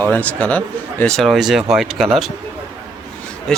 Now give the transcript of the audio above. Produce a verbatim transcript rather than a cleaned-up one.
Orange colour, এছাড়াও এই যে হোয়াইট কালার। এই।